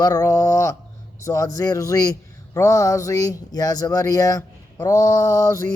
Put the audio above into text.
র, জদ জের জি, রাজি, ইয়া জবর ইয়া, রাজি।